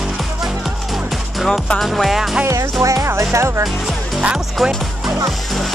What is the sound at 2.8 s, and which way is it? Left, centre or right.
Music, right.